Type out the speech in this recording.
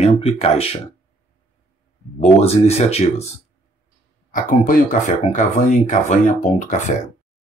E caixa. Boas iniciativas. Acompanhe o Café com Cavanha em cavanha.café.